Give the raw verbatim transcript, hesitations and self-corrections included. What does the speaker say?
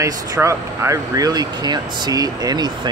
Nice truck. I really can't see anything.